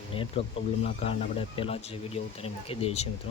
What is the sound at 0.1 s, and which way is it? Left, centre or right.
Speech, left.